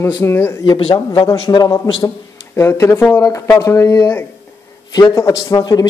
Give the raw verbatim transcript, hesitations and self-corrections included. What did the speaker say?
Yapacağım. Zaten şunları anlatmıştım. E, telefon olarak personeliye fiyat açısından söylemiştim.